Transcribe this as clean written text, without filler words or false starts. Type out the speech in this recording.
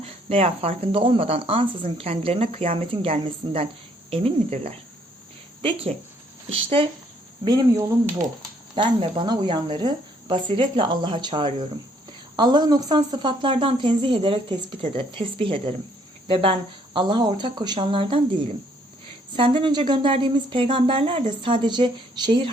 veya farkında olmadan ansızın kendilerine kıyametin gelmesinden emin midirler? De ki, işte benim yolum bu. Ben ve bana uyanları basiretle Allah'a çağırıyorum. Allah'ı noksan sıfatlardan tenzih ederek tesbih ederim. Ve ben Allah'a ortak koşanlardan değilim. Senden önce gönderdiğimiz peygamberler de sadece şehir